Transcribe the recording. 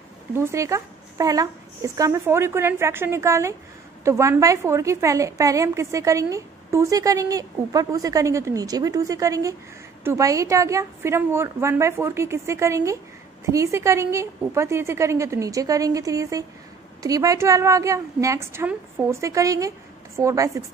दूसरे का पहला। इसका हमें 4 इक्विवेलेंट फ्रैक्शन निकालें तो 1/4 की पहले हम किससे करेंगे, 2 से करेंगे, ऊपर 2 से करेंगे तो नीचे भी 2 से करेंगे, 2/8 आ गया। फिर हम 1/4 की किससे करेंगे, 3 से करेंगे, ऊपर 3 से करेंगे तो नीचे करेंगे 3 से, 3/12 आ गया। नेक्स्ट हम 4 से करेंगे तो 4/6।